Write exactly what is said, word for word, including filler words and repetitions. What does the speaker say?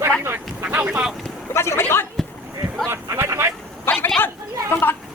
หลังเข้าไม่เปล่า ไปฉีกไปก่อน ก่อนตันไว้ตันไว้ ไปไปก่อน ต้องก่อน